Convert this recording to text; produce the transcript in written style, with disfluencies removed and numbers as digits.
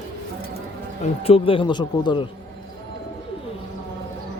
চোখ দেখেন দর্শক কবুতরের।